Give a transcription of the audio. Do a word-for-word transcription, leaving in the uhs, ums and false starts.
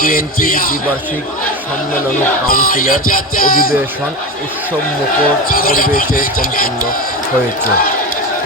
বিএনপির দ্বিবার্ষিক সম্মেলন ও কাউন্সিলের অধিবেশন উৎসবমুখর পরিবেশে সম্পন্ন হয়েছে।